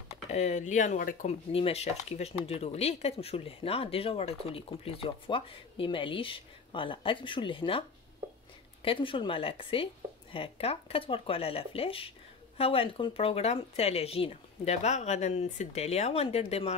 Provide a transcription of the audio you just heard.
اللي غنوريكم اللي ما شافش كيفاش نديرو ليه، كتمشوا لهنا، déjà وريتو لكم plusieurs fois mais معليش. Voilà، غتمشوا لهنا، كتمشوا ل malaxer هكا، كتوركوا على la flèche، ها هو عندكم ال programme تاع العجينة. دابا غادا نسد عليها وندير démarrer.